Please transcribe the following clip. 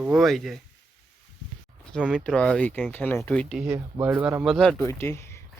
વવાઈ જાય. જો મિત્રો, આવી કંઈક એને ટૂટી છે, બળવાળા બધા ટૂટી.